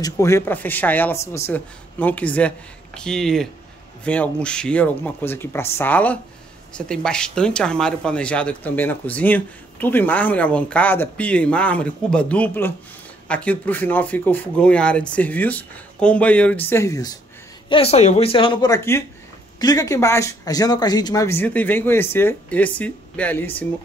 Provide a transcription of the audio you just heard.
De correr para fechar ela se você não quiser que venha algum cheiro, alguma coisa aqui para a sala. Você tem bastante armário planejado aqui também na cozinha. Tudo em mármore, a bancada, pia em mármore, cuba dupla. Aqui pro final fica o fogão e a área de serviço com o banheiro de serviço. E é isso aí, eu vou encerrando por aqui. Clica aqui embaixo, agenda com a gente uma visita e vem conhecer esse belíssimo